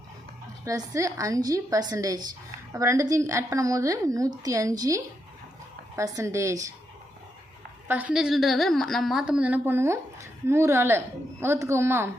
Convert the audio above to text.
Plus 5%. அப்போ ரெண்டுத்தையும் add பண்ணும்போது 105%. பர்சன்டேஜ்ன்றது நம்ம மாற்றும் போது என்ன பண்ணுவோம்? 100ஆல் வகுத்துக்குவோமா?